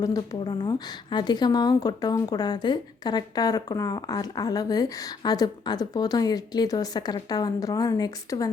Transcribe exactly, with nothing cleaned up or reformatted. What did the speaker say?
உளுந்து போடணும். அதிகமாகவும் கொட்டவும் கூடாது, கரெக்டாக இருக்கணும் அளவு. அது அது போதும், இட்லி தோசை கரெக்டாக வந்துடும். நெக்ஸ்ட்டு வந்து.